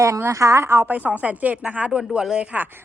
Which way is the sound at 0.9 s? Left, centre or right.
Centre.